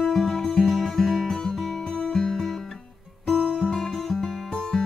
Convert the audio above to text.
(no speech)